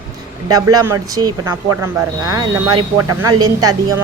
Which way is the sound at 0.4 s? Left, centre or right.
Centre.